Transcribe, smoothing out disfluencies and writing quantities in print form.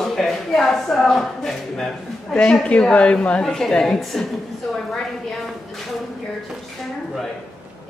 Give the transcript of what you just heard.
Okay. Yeah, so. Thank you, ma'am. Thank you very much. Okay. Thanks. So I'm writing down the Totem Heritage Center. Right.